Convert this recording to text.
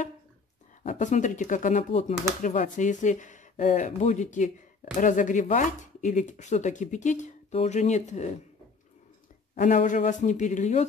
Посмотрите, как она плотно закрывается. Если будете разогревать или что-то кипятить, то уже нет, она уже вас не перельет.